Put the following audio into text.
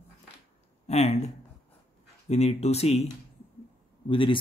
And we need to see with